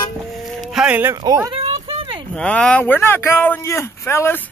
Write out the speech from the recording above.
Hey, let me, oh. Oh, they're all coming. We're not calling you, fellas.